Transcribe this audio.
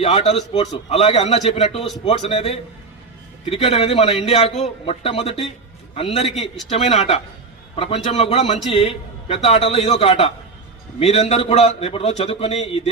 ఈ ఆటలు స్పోర్ట్స్. అలాగే అన్న చెప్పినట్టు స్పోర్ట్స్ అనేది, క్రికెట్ అనేది మన ఇండియాకు మొట్టమొదటి అందరికీ ఇష్టమైన ఆట. ప్రపంచంలో కూడా మంచి పెద్ద ఆటల్లో ఇదొక ఆట. మీరందరూ కూడా రేపటి రోజు చదువుకొని ఈ.